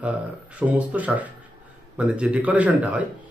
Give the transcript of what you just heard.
সমস্ত মানে যে ডেকোরেশনটা হয়।